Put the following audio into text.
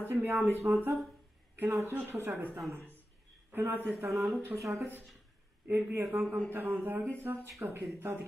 Մի ամիս անցավ, գնացի որ թոշակս ստանամ։ Գնացի ստանալու թոշակս, երկու-երեք անգամ տղան զանգեց, ասաց չկա քեզ, տատիկ։